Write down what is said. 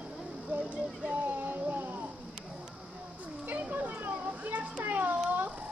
ちっちゃい子の動き出したよ。